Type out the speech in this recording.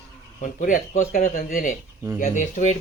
ಒಂದು ಕುರಿ ಅದಕ್ಕೋಸ್ಕರ ತಂದಿದ್ದೀನಿ. ಅದು ಎಷ್ಟು ವೆಯ್ಟ್.